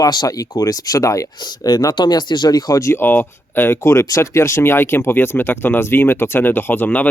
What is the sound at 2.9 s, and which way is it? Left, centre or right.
Speech, left.